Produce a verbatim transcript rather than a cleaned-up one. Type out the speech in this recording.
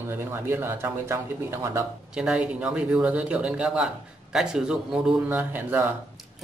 Người bên ngoài biết là trong bên trong thiết bị đang hoạt động. Trên đây thì nhóm review đã giới thiệu đến các bạn cách sử dụng module hẹn giờ.